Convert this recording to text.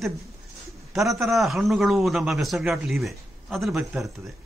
ಮತ್ತು ಥರ ಥರ ಹಣ್ಣುಗಳು ನಮ್ಮ ವೆಸ್ಟರ್ನ್ ಘಾಟ್ಲಿ ಇವೆ, ಅದ್ರಲ್ಲಿ ಬದುಕ್ತಾ ಇರ್ತದೆ.